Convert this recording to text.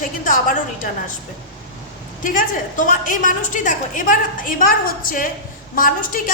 সে কিন্তু আবারও রিটার্ন আসবে, ঠিক আছে? তোমার এই মানুষটি দেখো, এবার হচ্ছে মানুষটি।